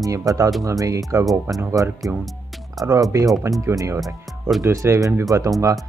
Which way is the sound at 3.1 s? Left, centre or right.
Right.